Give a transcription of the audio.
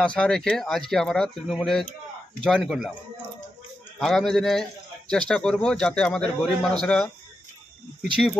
আশা রেখে আজকে আমরা তৃণমূলে জয়েন করলাম। আগামী দিনে চেষ্টা করব যাতে আমাদের গরিব মানুষরা পিছিয়ে।